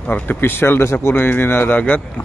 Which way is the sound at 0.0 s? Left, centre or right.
Left.